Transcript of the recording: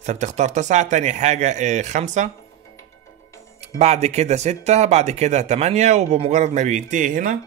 فبتختار 9، تاني حاجة 5، بعد كده 6، بعد كده 8، وبمجرد ما بينتهي هنا.